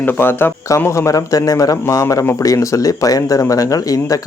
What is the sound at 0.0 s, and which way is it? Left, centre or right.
Speech, left.